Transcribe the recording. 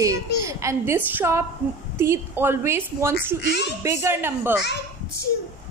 And this sharp teeth always wants to eat bigger number.